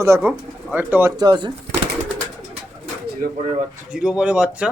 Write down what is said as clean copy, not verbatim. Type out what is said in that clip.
দেখো আরেকটা বাচ্চা আছে, জিরো পরের বাচ্চা, জিরো পরে বাচ্চা।